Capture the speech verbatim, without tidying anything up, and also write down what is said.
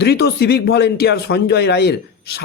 ধৃত civic volunteer Sanjay রায়ের।